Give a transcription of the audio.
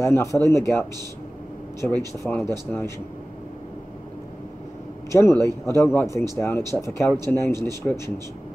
Then I fill in the gaps to reach the final destination. Generally, I don't write things down except for character names and descriptions.